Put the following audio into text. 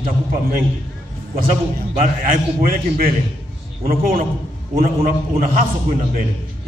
Itakupa mengi kwa sababu haikupeleki mbele, unakuwa una haswa kwenda mbele.